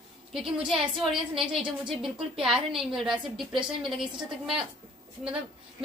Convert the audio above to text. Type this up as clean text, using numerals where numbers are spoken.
क्योंकि मुझे ऐसे ऑडियंस नहीं चाहिए जो मुझे बिल्कुल प्यार ही नहीं मिल रहा है, सिर्फ डिप्रेशन मिलेगा। इससे तक मैं मतलब।